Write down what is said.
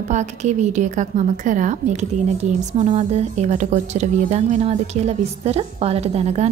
Park එකේ video එකක් මම කරා. මේකේ තියෙන ගේම්ස් මොනවද, ඒවට කොච්චර වියදම් වෙනවද කියලා විස්තර ඔයාලට දැනගන්න.